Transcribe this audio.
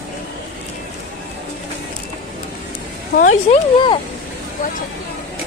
हाँ, यही है।